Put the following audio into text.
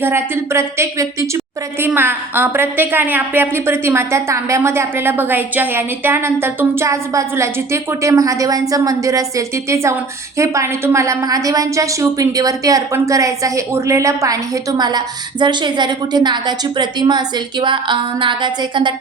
घरातील प्रत्येक व्यक्तीची प्रतिमा, प्रत्येकाने आपली आपली प्रतिमा त्या तांब्यामध्ये आपल्याला बघायची आहे. आणि त्यानंतर तुमच्या आजूबाजूला जिथे कुठे महादेवांचं मंदिर असेल तिथे जाऊन हे पाणी तुम्हाला महादेवांच्या शिवपिंडीवरती अर्पण करायचं आहे. उरलेलं पाणी हे तुम्हाला जर शेजारी कुठे नागाची प्रतिमा असेल किंवा नागाचा एखादा